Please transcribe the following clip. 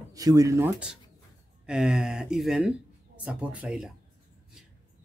He will not even support Raila.